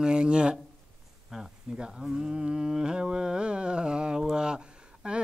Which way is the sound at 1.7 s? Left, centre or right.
Right.